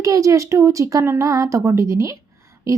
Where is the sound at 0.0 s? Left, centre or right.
Right.